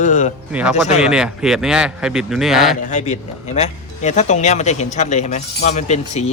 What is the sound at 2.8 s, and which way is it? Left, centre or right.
Speech, centre.